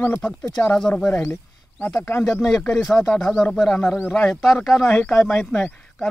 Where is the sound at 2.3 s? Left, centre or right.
Centre.